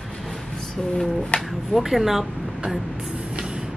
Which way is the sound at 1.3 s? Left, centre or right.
Left.